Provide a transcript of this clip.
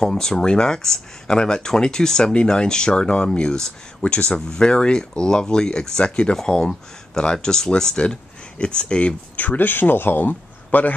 Homes from Remax, and I'm at 2279 Chardon Mews, which is a very lovely executive home that I've just listed. It's a traditional home, but it